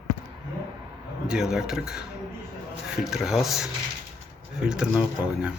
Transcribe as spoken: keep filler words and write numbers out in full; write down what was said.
Діелектрик, фільтр газ, фільтр на опалення.